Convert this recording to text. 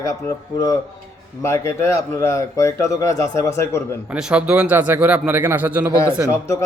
আপনারা পুরো মার্কেটে আপনারা কয়েকটা দোকানে যাচাই বাছাই করবেন। মানে সব দোকান যাচাই করে আপনার এখানে আসার জন্য বলতেছেন। সব দোকান।